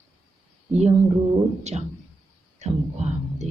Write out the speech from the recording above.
ยังรู้จักทำความดี